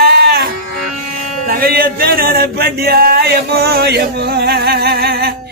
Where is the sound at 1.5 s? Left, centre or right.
Right.